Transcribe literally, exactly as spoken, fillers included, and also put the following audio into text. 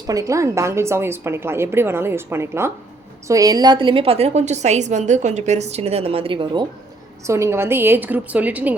பண்ணிக்கலாம் and பேங்கிள்ஸாகவும் use பண்ணிக்கலாம். எப்படி வேணாலும் யூஸ் பண்ணிக்கலாம். ஸோ எல்லாத்துலேயுமே பார்த்தீங்கன்னா கொஞ்சம் சைஸ் வந்து கொஞ்சம் பெருசு, சின்னது அந்த மாதிரி வரும். ஸோ நீங்கள் வந்து ஏஜ் குரூப் சொல்லிவிட்டு நீங்கள்.